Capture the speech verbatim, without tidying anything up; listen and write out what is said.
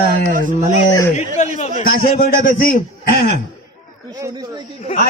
মানে কাশের বইটা বেশি।